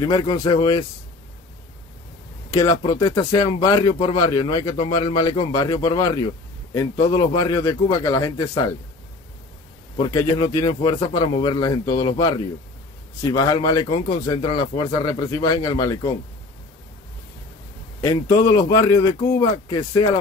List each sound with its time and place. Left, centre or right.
0.0 s a man's voice: centre
2.5 s a man's voice: centre
9.9 s a man's voice: centre
18.0 s a man's voice: centre